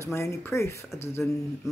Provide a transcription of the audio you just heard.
My only proof, other than